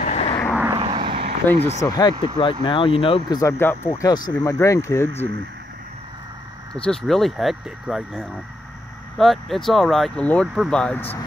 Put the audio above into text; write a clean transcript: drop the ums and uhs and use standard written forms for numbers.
Things are so hectic right now, you know, because I've got full custody of my grandkids, and it's just really hectic right now. But it's all right. The Lord provides.